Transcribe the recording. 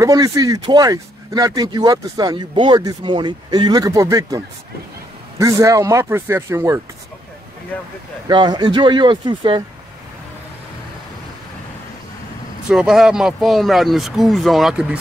If I only see you twice, then I think you up to something. You bored this morning and you looking for victims. This is how my perception works. Okay, you have a good day. Enjoy yours too, sir. So if I have my phone out in the school zone, I could be